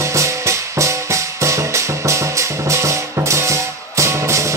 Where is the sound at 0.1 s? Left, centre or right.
Right.